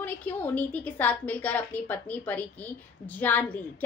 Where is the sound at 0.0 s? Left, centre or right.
Centre.